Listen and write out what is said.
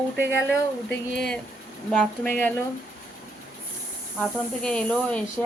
উঠে গেল, উঠে গিয়ে বাথরুমে গেল, বাথরুম থেকে এলো, এসে।